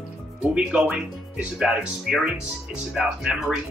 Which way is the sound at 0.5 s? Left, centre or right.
Centre.